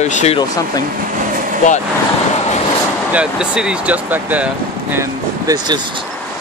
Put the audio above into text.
Shoot or something. But you know, the city's just back there, and there's just